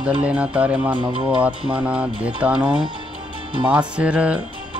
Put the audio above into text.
दल्लेना तारे मा नवो आत्माना देतानो। मासेर।